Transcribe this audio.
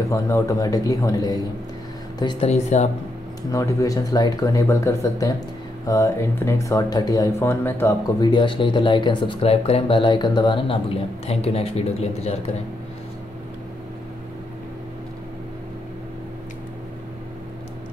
Phone में automatically होने लगेगी। तो इस तरीके से आप नोटिफिकेशन लाइट को इनेबल कर सकते हैं Infinix Hot 30 iPhone में। तो आपको वीडियो अच्छी लगी तो like and subscribe करें, बेल आइकन दबाना ना भूलें। Thank you, next video के लिए इंतजार करें।